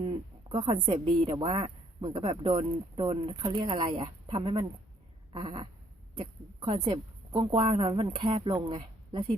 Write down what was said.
ก็คอนเซปต์ดีแต่ว่าเหมือนกับแบบโดนเขาเรียกอะไรอะทำให้มัน จากคอนเซปต์กว้างๆนะมันแคบลงไงแล้วที